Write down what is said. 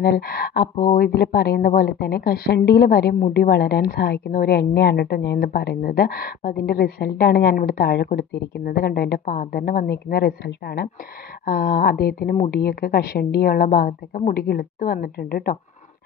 അപ്പോൾ ഇതിൽ പറയുന്ന പോലെ തന്നെ കഷണ്ടിയിൽ വരെ മുടി വളരാൻ സഹായിക്കുന്ന ഒരു എണ്ണയാണ് കേട്ടോ ഞാൻ ഇന്ന് പറയുന്നത്. അപ്പോൾ അതിന്റെ റിസൾട്ടാണ് ഞാനിവിടെ താഴെ കൊടുത്തിരിക്കുന്നത്. കണ്ടോ, എന്റെ ഫാദറിന് വന്നിരിക്കുന്ന റിസൾട്ടാണ്. അദ്ദേഹത്തിന് മുടിയൊക്കെ കഷണ്ടിയുള്ള ഭാഗത്തൊക്കെ മുടി കിളുത്ത് വന്നിട്ടുണ്ട് കേട്ടോ.